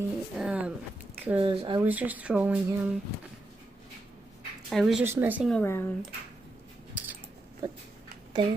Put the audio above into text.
Because I was just trolling him. I was just messing around. But then.